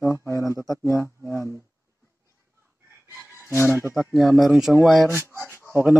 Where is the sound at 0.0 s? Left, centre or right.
Left.